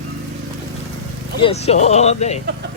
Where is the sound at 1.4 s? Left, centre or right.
Centre.